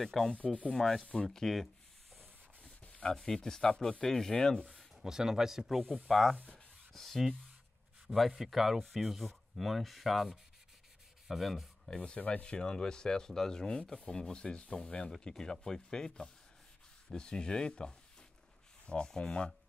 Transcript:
Secar um pouco mais, porque a fita está protegendo. Você não vai se preocupar se vai ficar o piso manchado. Tá vendo? Aí você vai tirando o excesso das juntas, como vocês estão vendo aqui que já foi feito, ó, desse jeito, ó, com uma